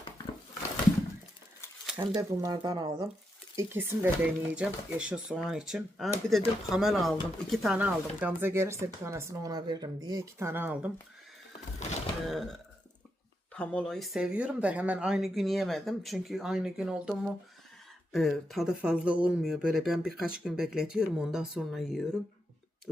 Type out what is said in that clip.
Hem de bunlardan aldım. İkisini de deneyeceğim yeşil soğan için. Ha, bir de dün pamela aldım. İki tane aldım. Gamze gelirse bir tanesini ona veririm diye iki tane aldım. Pamelo'yu seviyorum da hemen aynı gün yemedim. Çünkü aynı gün oldu mu tadı fazla olmuyor. Böyle ben birkaç gün bekletiyorum, ondan sonra yiyorum.